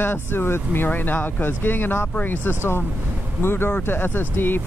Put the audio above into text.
Messing with me right now because getting an operating system moved over to SSD.